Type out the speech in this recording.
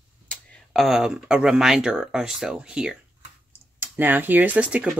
A reminder or so here. Now here's the sticker book.